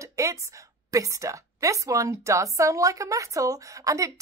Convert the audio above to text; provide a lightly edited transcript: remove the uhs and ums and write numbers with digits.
It's Bicester. This one does sound like a metal, and it